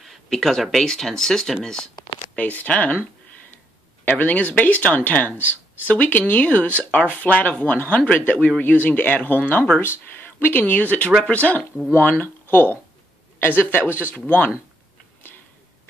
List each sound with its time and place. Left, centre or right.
0.0 s speech: centre
2.3 s speech: left
4.0 s speech: left